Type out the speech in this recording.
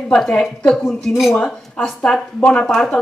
Batec que continua ha estat bona part.